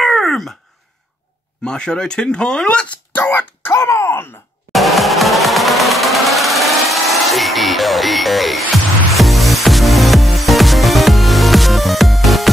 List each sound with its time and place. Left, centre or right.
0.0 s groan: centre
1.6 s speech: centre
3.2 s a sound: left
3.8 s groan: left
4.7 s a sound: centre
9.1 s music: centre